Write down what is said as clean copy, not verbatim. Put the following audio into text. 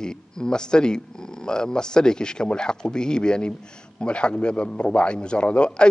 مصدرێکیش کە ملحق به، يعني ملحق به برباعي مجرد.